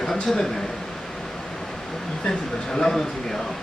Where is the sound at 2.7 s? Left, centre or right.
Centre.